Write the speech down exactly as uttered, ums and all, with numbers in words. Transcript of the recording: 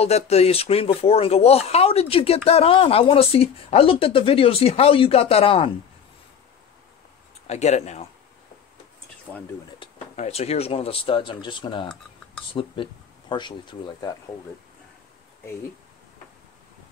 At the screen before and go, well, how did you get that on? I want to see, I looked at the video to see how you got that on. I get it now, which is why I'm doing it. All right, so here's one of the studs. I'm just gonna slip it partially through like that and hold it. A.